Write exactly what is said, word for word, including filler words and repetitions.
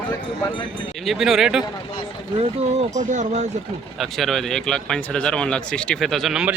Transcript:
ఏం చెప్పినావు rate? Rate ఒకటి అరవై ఐదు చెప్పు. లక్ష అరవై ఐదు, ఏక్ లాక్ పంచ హజార్, one lakh sixty five thousand. Number.